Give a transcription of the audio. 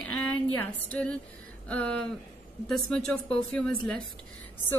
And yeah, still this much of perfume is left. So.